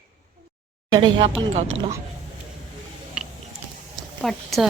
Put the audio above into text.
ह्या पण गावतलो. पाटचा.